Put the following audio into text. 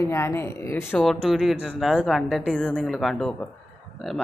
ഞാൻ short video ഇട്ടിട്ടുണ്ട്, അത് കണ്ടിട്ട് ഇത് നിങ്ങൾ കണ്ടു നോക്കുക.